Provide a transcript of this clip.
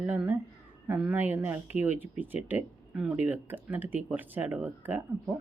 ഒന്ന് നന്നായി ഒന്ന് ഇളക്കി യോജിപ്പിച്ചിട്ട് മൂടി വെക്കുക. എന്നിട്ട് തീ കുറച്ച് അട വെക്കുക. അപ്പോൾ.